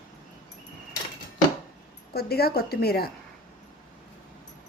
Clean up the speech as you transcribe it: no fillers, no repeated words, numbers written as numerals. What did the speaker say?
కొద్దిగా కొత్తిమీర.